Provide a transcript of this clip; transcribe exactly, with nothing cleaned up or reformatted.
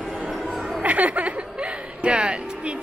じゃあ。